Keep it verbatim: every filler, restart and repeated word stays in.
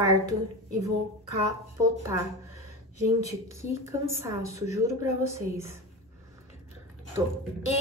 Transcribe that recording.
Quarto e vou capotar. Gente, que cansaço, juro pra vocês. Tô.